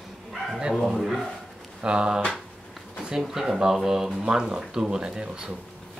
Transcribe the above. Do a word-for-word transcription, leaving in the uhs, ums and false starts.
How long already? Uh, same thing about a month or two like that also.